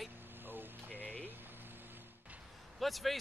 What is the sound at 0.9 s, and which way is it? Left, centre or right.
Speech, left.